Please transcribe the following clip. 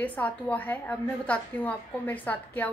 साथ हुआ है। अब मैं बताती हूँ आपको मेरे साथ क्या।